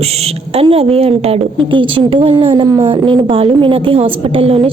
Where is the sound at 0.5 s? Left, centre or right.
Right.